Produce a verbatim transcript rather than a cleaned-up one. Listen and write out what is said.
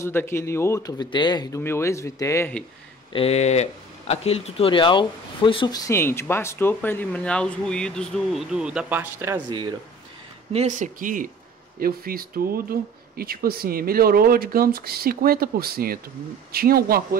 Daquele outro V T R, do meu ex-V T R, é, aquele tutorial foi suficiente, bastou para eliminar os ruídos do, do, da parte traseira. Nesse aqui eu fiz tudo e tipo assim, melhorou digamos que cinquenta por cento. Tinha alguma coisa